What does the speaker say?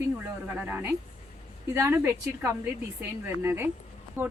ഉള്ള ഒരു കളറാണ്. ഇതാണ് bedsheet complete design വരുന്നത്.